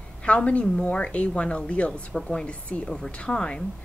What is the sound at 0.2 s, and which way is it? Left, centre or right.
A woman's voice, left.